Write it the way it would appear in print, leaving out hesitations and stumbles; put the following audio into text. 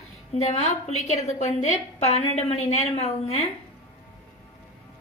இந்த மாவு புளிக்கிறதுக்கு வந்து 12 மணி நேரம் ஆகுங்க.